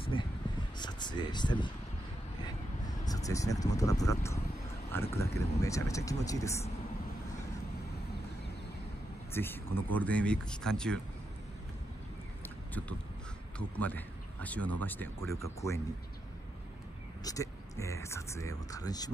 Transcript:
ね、撮影したり、撮影しなくてもただぶらっと歩くだけでもめちゃめちゃ気持ちいいです。ぜひこのゴールデンウィーク期間中、ちょっと遠くまで足を伸ばして五稜郭公園に来て、撮影を楽しむ。